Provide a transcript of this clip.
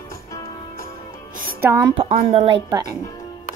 Stomp on the like button.